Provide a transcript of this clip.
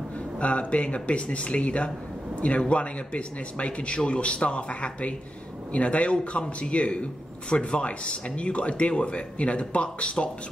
Being a business leader, you know, running a business, making sure your staff are happy. You know, they all come to you for advice and you got to deal with it. You know, the buck stops.